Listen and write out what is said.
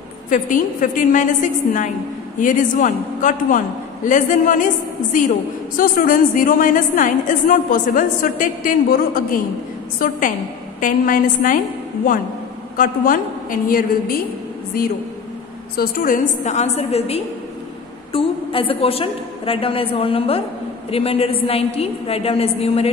15, 15 minus 6, 9. Here is 1, cut 1. Less than 1 is 0. So students, 0 minus 9 is not possible. So take 10, borrow again. So 10, 10 minus 9, 1. Cut 1 and here will be 0. So students, the answer will be 2 as a quotient, write down as whole number. Remainder is 19, write down as numerator.